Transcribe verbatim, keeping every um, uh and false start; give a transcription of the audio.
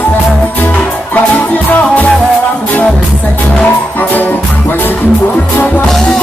But if you know that love is not a secret, why should you worry about